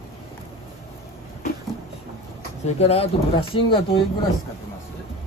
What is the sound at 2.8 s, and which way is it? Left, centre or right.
Speech, left.